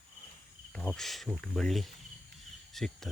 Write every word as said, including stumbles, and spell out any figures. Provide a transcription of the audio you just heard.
Top shoot ಬಳ್ಳಿ ಸಿಗ್ತದೆ.